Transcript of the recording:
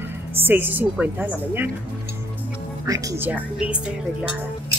6:50 de la mañana. Aquí ya lista y arreglada.